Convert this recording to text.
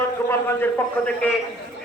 গোপালগঞ্জের পক্ষ থেকে।